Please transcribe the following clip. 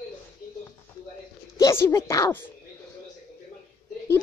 Desinfectados. Y